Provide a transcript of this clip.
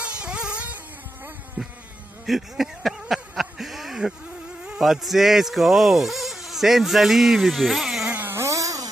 Pazzesco, oh! Senza limiti!